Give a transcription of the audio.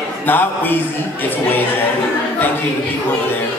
Not Wheezy, it's Wayzata. Thank you to the people over there.